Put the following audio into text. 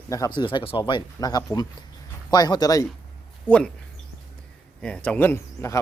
นะครับซื้อใส่กระสอบไว้นะครับ ผม ควายเขาจะได้ อ้วน เนี่ยเจ้าเงินนะครับ